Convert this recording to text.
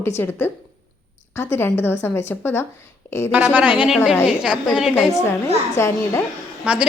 പൊട്ടിച്ചെടുത്ത് അത് 2 ദിവസം വെച്ചപ്പോൾ ഇതാ ഏകദേശം കളറായി. അപ്പോൾ എടുത്ത് കഴിച്ചതാണ് ജാനിയുടെ. മധുരം.